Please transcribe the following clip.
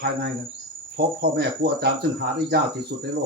ภายในนะพบพ่อแม่ครูอาจารย์ซึ่งหาได้ยากที่สุดในโลก